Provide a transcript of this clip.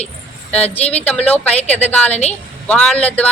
జీవితంలో పైకి ఎదగాలని వాళ్ళ ద్వారా.